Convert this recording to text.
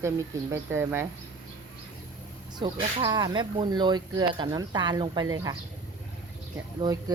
จะมีกลิ่นใบเตยไหม สุกแล้วค่ะ แม่บุญโรยเกลือกับน้ำตาลลงไปเลยค่ะ เนี่ยโรยเกลือ